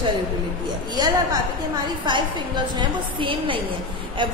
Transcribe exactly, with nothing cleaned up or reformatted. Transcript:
Ability है। ये अलग बात है कि हमारी फाइव फिंगर्स जो हैं वो सेम नहीं है।